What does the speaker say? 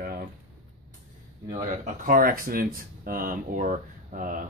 You know, like a car accident or